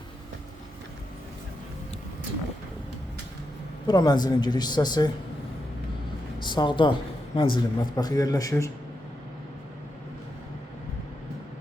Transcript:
Bura mənzilin giriş hissəsi. Sağda mənzilin mətbəxi yerləşir.